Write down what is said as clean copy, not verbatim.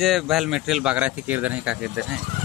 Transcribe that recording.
जे बहल material Bagra थी कर दे रहे का कर दे रहे।